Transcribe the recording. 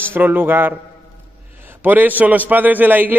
Lugar. Por eso los padres de la Iglesia